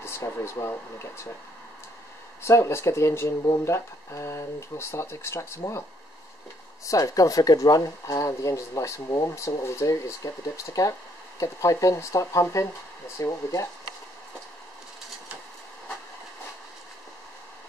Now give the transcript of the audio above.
Discovery as well when I get to it. So let's get the engine warmed up and we'll start to extract some oil. So I've gone for a good run and the engine's nice and warm, so what we'll do is get the dipstick out, get the pipe in, start pumping and see what we get.